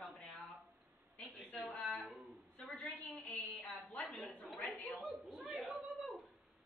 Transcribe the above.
Helping out. Thank you. So we're drinking a Blood Moon. It's a red ale. Sorry, Ooh, yeah. Whoa, whoa, whoa.